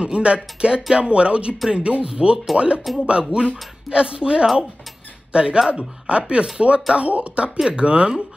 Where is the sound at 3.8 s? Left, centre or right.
Right.